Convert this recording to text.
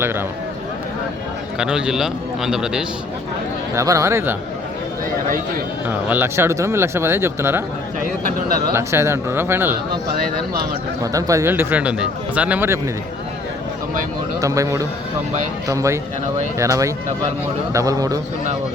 గ్రామం, కర్నూలు జిల్లా, ఆంధ్రప్రదేశ్. వ్యాపారమా రైతా? రైతు. వాళ్ళు 1,00,000 అడుగుతున్నారు, మీరు 1,15,000 చెప్తున్నారా? 5 కంటున్నారు. 1,05,000 అంటున్నారా ఫైనల్? 15 అని మామంటున్నారు. మొత్తం 10,000 డిఫరెంట్ ఉంది. ఒకసారి నెంబర్ చెప్పండి ఇది. 93. 93. 90. 90. 80. 80. 33. 33. 01.